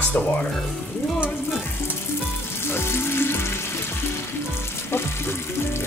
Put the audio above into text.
Pasta water. 1, 2, 3.